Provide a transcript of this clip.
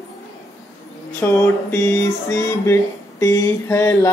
छोटी सी बिट्टी है।